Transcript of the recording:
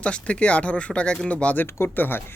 থেকে 1800 টাকা কিন্তু বাজেট করতে হয়।